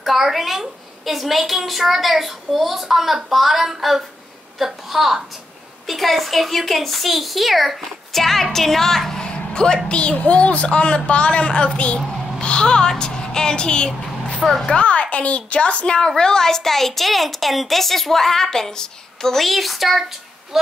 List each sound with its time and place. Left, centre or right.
0.0 s a woman's voice: centre
9.3 s a sound: left
9.8 s a woman's voice: left
12.4 s a sound: left
14.4 s a woman's voice: centre
14.7 s a woman's voice: left; by 20.1 s centre